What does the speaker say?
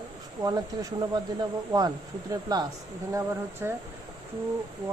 ওয়ানের থেকে শূন্য বাদ দিলে ওয়ান, সূত্রে প্লাস, এখানে আবার হচ্ছে টু।